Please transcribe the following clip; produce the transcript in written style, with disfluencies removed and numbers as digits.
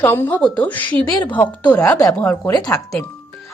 সম্ভবত শিবের ভক্তরা ব্যবহার করে থাকতেন।